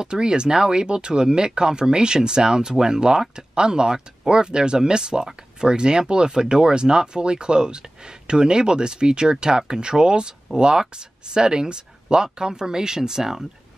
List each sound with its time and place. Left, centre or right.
0.0 s speech: centre